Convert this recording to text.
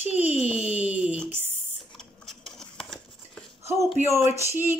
Cheeks. Hope your cheeks.